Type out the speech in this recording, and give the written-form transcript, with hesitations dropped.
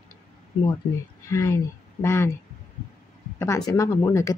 1 này, 2 này, 3 này. Các bạn sẽ móc vào mỗi nửa cái.